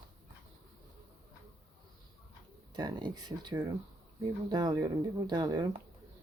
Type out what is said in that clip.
Bir tane eksiltiyorum. Bir buradan alıyorum, bir buradan alıyorum.